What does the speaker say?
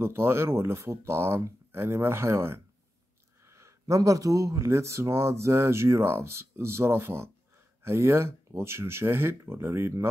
طائر ولا food طعام؟ Animal حيوان. Number 2، let's نقط the giraffes، الزرافات. هيا watch نشاهد ولا read.